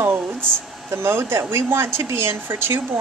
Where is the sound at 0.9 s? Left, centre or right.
Right.